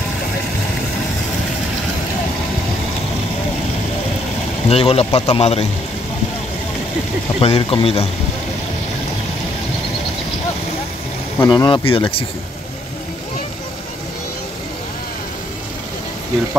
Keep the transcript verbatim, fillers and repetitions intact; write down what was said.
Ya llegó la pata madre a pedir comida. Bueno, no la pide, la exige. Y el